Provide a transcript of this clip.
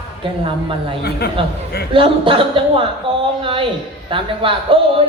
แกลำอะไรอีก ลำตามจังหวะกองไง ตามจังหวะ เออ